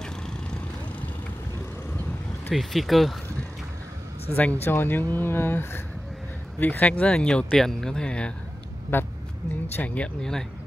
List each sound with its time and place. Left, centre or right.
2.5 s speech: centre
4.4 s speech: left
8.9 s speech: left
9.8 s speech: centre